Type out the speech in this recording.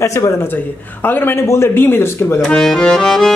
ऐसे बजाना चाहिए। अगर मैंने बोल दिया D major scale बजाओ।